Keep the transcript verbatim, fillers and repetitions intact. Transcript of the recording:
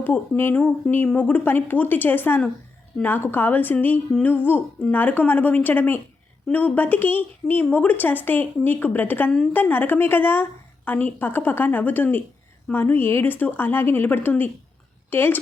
నేను నీ మొగుడు పని పూర్తి చేశాను. నాకు కావాల్సింది నువ్వు నరకం అనుభవించడమే. నువ్వు బతికి నీ మొగుడు చేస్తే నీకు బ్రతుకంతా నరకమే కదా అని పకపక నవ్వుతుంది. మను ఏడుస్తూ అలాగే నిలబడుతుంది. తేల్చు.